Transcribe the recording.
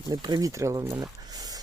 Не провітрило мене.